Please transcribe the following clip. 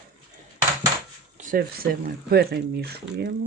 Це все ми перемішуємо.